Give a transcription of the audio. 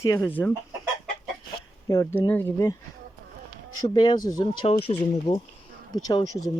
Siyah üzüm. Gördüğünüz gibi şu beyaz üzüm, çavuş üzümü bu. Bu çavuş üzümü.